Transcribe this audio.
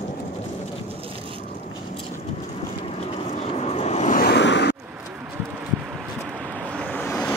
(no speech)